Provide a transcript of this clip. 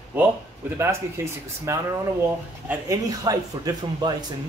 Well, with the basket case, you can mount it on a wall at any height for different bikes and